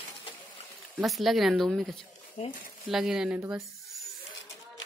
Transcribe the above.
बस लगे रहने दो मम्मी, कछु लगे रहने दो बस।